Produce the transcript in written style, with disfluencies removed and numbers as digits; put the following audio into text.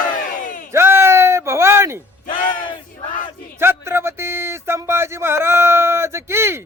जय भवानी, छत्रपती संभाजी महाराज की.